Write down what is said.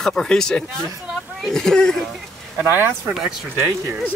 Operation. Now it's an operation. Yeah. And I asked for an extra day here.